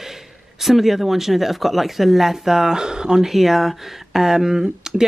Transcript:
Some of the other ones, you know, that have got like the leather on here. The